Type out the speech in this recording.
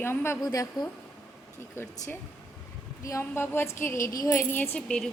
প্রিয়মবাবু দেখো কি করছে। প্রিয়মবাবু আজকে রেডি হয়ে নিয়েছে, বেরোবে।